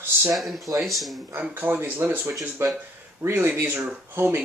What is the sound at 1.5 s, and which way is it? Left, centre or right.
Speech, right.